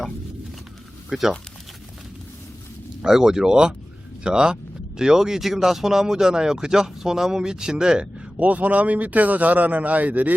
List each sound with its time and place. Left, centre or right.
1.1 s speech: centre
3.0 s speech: centre
8.4 s a man's voice: right